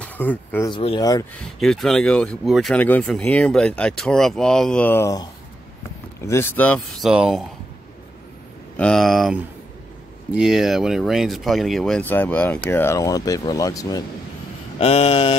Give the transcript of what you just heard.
Because it's really hard. He was trying to go, we were trying to go in from here, but I tore up all this stuff, so yeah, when it rains, it's probably gonna get wet inside, but I don't care. I don't want to pay for a locksmith.